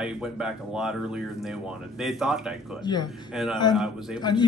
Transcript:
I went back a lot earlier than they wanted. They thought I could. And I was able to.